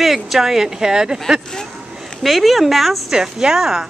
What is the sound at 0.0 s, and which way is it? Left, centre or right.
Speech, centre.